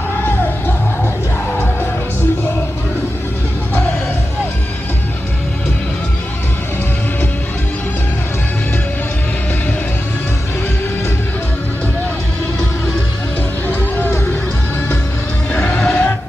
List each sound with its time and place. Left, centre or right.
13.7 s music: left
15.5 s music: left